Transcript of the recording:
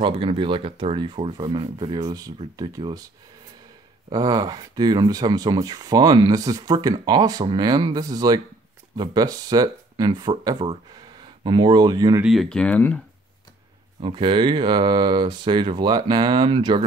Probably going to be like a 30, 45 minute video. This is ridiculous. Dude, I'm just having so much fun. This is freaking awesome, man. This is like the best set in forever. Memorial Unity again. Okay, Sage of Latnam,